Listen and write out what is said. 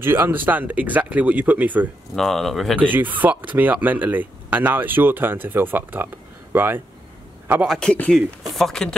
Do you understand exactly what you put me through? No, not really. Because you fucked me up mentally, and now it's your turn to feel fucked up, right? How about I kick you? Fucking do.